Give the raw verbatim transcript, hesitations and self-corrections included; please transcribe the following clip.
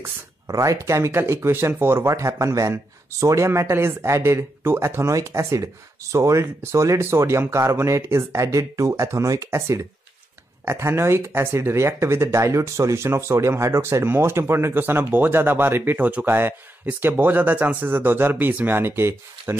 Write chemical equation for what happen when sodium metal is added to ethanoic acid. Solid sodium carbonate is added to ethanoic acid. Ethanoic acid react with dilute solution of sodium hydroxide. Most important question है, बहुत ज्यादा बार repeat हो चुका है, इसके बहुत ज्यादा chances है दो हज़ार बीस में आने के। तो।